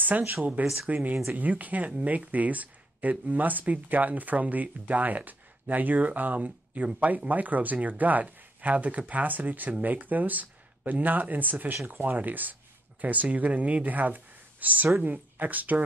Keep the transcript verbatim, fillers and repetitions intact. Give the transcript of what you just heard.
Essential basically means that you can't make these. It must be gotten from the diet. Now, your, um, your microbes in your gut have the capacity to make those, but not in sufficient quantities. Okay, so you're gonna need to have certain external